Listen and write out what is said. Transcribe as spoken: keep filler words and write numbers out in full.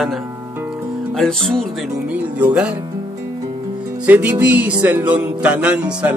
Al sur del humilde hogar se divisa en lontananza.